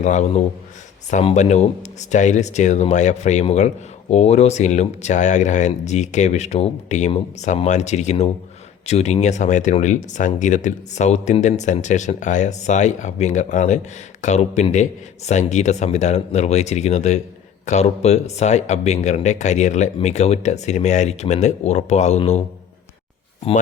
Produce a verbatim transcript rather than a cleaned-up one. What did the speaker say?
ആകുന്നു. സമ്പന്നവും സ്റ്റൈലിഷ് ചെയ്തതുമായ ഫ്രെയിമുകൾ ഓരോ സീനിലും ഛായാഗ്രാഹകൻ ജി കെ വിഷ്ണുവും ടീമും സമ്മാനിച്ചിരിക്കുന്നു. ചുരുങ്ങിയ സമയത്തിനുള്ളിൽ സംഗീതത്തിൽ south Indian sensation ആയ സായ് അഭ്യങ്കർ ആണ് കറുപ്പിന്റെ സംഗീത സംവിധാനം നിർവഹിച്ചിരിക്കുന്നത്. കറുപ്പ് സായ് അഭ്യങ്കറിന്റെ കരിയറിലെ മികവുറ്റ സിനിമയായിരിക്കുമെന്ന് ഉറപ്പാകുന്നു.